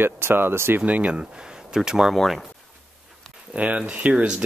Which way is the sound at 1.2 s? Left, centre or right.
Centre.